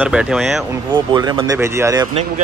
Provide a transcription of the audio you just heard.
बैठे हुए हैं, उनको वो बोल रहे हैं बंदे भेजे जा रहे हैं अपने, वो।